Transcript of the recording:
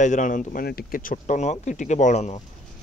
ସାଇଜ୍ର ଆଣନ୍ତୁ, ମାନେ ଟିକେ ଛୋଟ ନୁହଁ କି ଟିକେ ବଡ଼ ନୁହଁ।